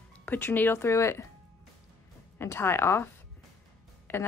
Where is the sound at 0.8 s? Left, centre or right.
Left.